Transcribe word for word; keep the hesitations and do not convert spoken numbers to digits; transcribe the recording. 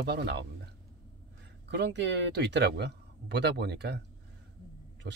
바로 나옵니다. 그런 게 또 있더라고요. 보다 보니까.